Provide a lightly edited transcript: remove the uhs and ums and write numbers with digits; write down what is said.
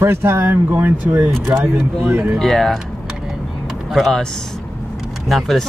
First time going to a drive-in theater. Yeah. For us. Not for the.